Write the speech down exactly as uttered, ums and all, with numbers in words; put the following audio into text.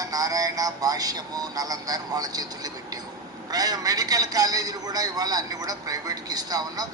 నారాయణ, భాష్యము, నలంద అని వాళ్ళ చేతుల్లో పెట్టాము. ప్రై మెడికల్ కాలేజీలు కూడా ఇవాళ అన్ని కూడా ప్రైవేట్కి ఇస్తా ఉన్నాం.